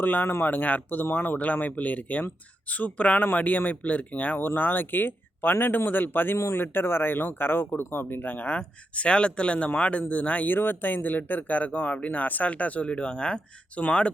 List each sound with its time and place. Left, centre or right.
0.0 s speech: left
4.4 s speech: left
6.3 s speech: left
6.6 s speech: left
8.5 s speech: left